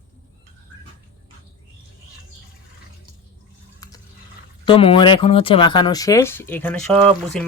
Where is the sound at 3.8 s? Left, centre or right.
Centre.